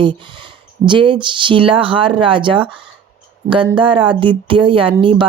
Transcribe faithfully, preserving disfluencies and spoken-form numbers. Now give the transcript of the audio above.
जे शिलाहार राजा गंधारादित्य यांनी.